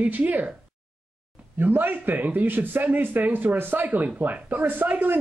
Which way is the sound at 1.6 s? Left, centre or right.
Right.